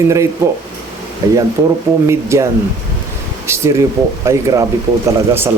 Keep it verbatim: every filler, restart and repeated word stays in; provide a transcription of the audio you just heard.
Rate po. Ayan, puro po mid yan. Stereo po. Ay, grabe po talaga sa